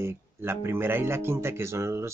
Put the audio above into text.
La primera y la quinta, que son los